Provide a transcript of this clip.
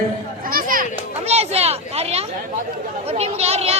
கமலேஷ் யாரியா? ஒரு டீமுக்கு யாரியா?